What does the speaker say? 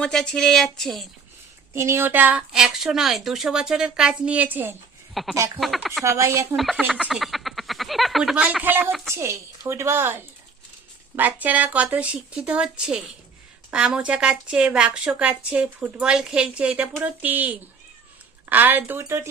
মোচা ছিঁড়ে যাচ্ছে। তিনি ওটা 100 নয় 200 বছরের কাজ নিয়েছেন। দেখো সবাই এখন খেলছে, ফুটবল খেলা হচ্ছে, ফুটবল। বাচ্চারা কত শিক্ষিত হচ্ছে, পা মোচা কাটছে, বাক্স কাটছে, ফুটবল খেলছে। এটা পুরো টিম। আর দুটো।